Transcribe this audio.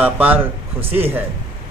अपार खुशी है।